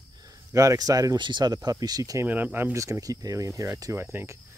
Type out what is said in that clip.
Got excited when she saw the puppy. She came in. I'm just going to keep Hailey in here too, I think.